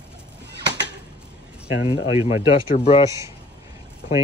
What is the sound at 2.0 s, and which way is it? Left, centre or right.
Speech, centre.